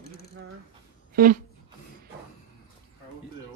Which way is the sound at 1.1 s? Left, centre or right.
Right.